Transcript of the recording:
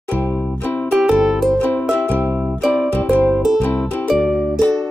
(no speech)